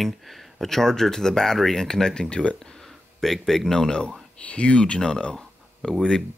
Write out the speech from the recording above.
A charger to the battery and connecting to it. Big, big no-no. Huge no-no. We